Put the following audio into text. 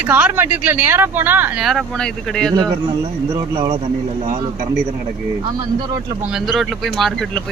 Car மாட்டிருக்கல. நேரா போனா இது கிடையாது. இதுல பேர் இந்த ரோட்ல அவ்வளோ தண்ணி இல்ல, ஆளு கரண்டி தானே கிடக்கு. ஆமா, இந்த ரோட்ல போங்க. இந்த ரோட்ல போய் மார்க்கெட்ல போய்.